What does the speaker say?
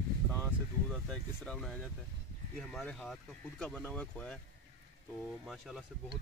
कहाँ से दूध आता है, किस तरह बनाया जाता है। ये हमारे हाथ का खुद का बना हुआ खोया है, तो माशाल्लाह से बहुत।